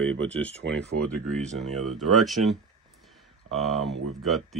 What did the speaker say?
But just 24 degrees in the other direction. We've got the